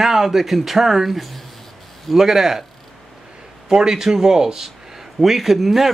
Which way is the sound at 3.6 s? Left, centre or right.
Right.